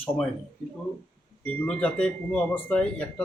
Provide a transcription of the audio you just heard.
সময় নেই, কিন্তু এগুলো যাতে কোনো অবস্থায় একটা।